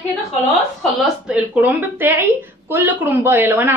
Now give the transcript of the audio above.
كده خلاص خلصت الكرنب بتاعي. كل كرنبايه لو أنا.